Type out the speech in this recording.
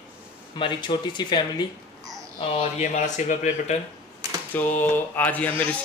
हमारी छोटी सी फैमिली और ये हमारा silver play button जो आज ही हमें।